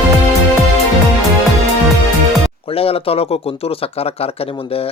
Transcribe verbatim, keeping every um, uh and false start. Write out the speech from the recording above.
ಕೊಳ್ಳೇಗಾಲ ತಾಲೂಕು ಕುಂತೂರು ಸಕ್ಕರೆ ಕಾರ್ಖಾನೆ ಮುಂದೆ.